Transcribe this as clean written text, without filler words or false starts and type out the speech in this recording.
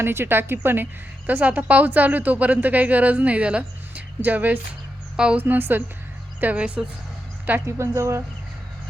पाण्याची टाकी पण आहे. तसं आता पाऊस चालू आहे तोपर्यंत काही गरज नाही त्याला. ज्यावेळेस पाऊस नसेल त्यावेळेसच. टाकी पण जवळ.